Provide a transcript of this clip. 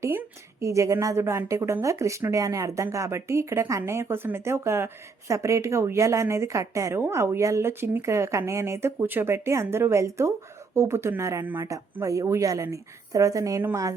ఈ జగన్నాథుడు అంటే కూడా కృష్ణుడే అని అర్థం కాబట్టి ఇక్కడ కన్నయ్య కోసం అయితే ఒక సపరేట్గా ఉయ్యాల అనేది కట్టారు. ఆ ఉయ్యాలలో చిన్ని కన్నయ్యని అయితే కూర్చోబెట్టి అందరూ వెళ్తూ ఊపుతున్నారు అనమాట ఉయ్యాలని. తర్వాత నేను మా